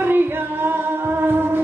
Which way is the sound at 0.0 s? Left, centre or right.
Right.